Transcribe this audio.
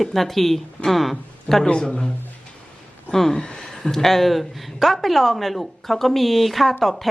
10 นาที ก็ดู เออ ก็ไปลองนะลูก เขาก็มีค่าตอบแท